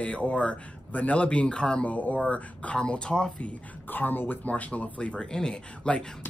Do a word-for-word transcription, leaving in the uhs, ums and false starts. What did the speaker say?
Or vanilla bean caramel, or caramel toffee, caramel with marshmallow flavor in it. Like,